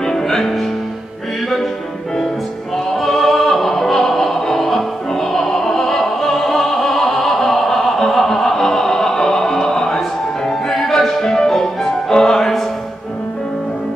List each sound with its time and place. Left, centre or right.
0.0 s music: centre
2.9 s music: centre